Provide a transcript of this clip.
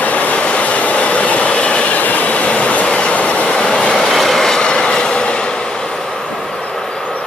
(no speech)